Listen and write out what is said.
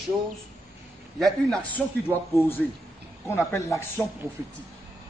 Chose, il y a une action qui doit poser, qu'on appelle l'action prophétique.